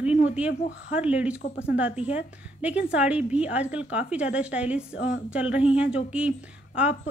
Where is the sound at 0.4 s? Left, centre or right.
Centre.